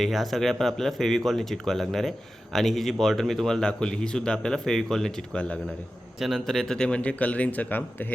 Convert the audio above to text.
ह्या सगळ्या पण आपल्याला फेविकॉलने चिटकवायला लागणार आहे आणि ही जी बॉर्डर मी तुम्हाला दाखवली, ही सुद्धा आपल्याला फेविकॉलने चिटकवायला लागणार आहे. त्याच्यानंतर येतं ते म्हणजे कलरिंगचं काम. तर हे.